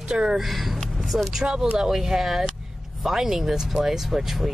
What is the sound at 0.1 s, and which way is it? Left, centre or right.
Speech, right.